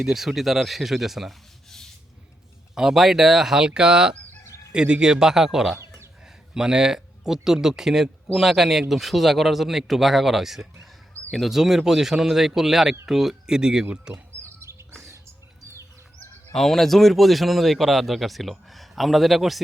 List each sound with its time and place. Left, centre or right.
0.0 s speech: centre
2.7 s speech: centre
14.1 s chirp: right
16.5 s speech: centre